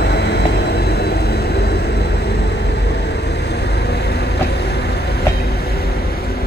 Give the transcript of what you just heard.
(no speech)